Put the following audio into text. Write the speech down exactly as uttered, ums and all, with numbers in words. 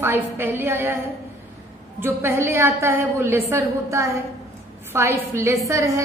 Five पहले आया है, जो पहले आता है वो लेसर होता है, फाइव लेसर है।